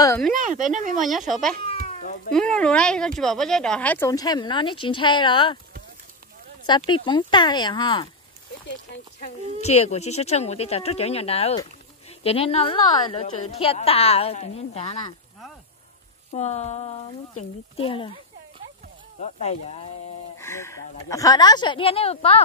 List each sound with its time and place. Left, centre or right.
0.0 s speech: centre
0.3 s speech: right
1.0 s speech: centre
1.9 s cat: centre
2.3 s speech: centre
6.9 s a woman's voice: centre
9.2 s a woman's voice: centre
16.3 s a woman's voice: centre
19.4 s a woman's voice: centre
20.3 s speech: centre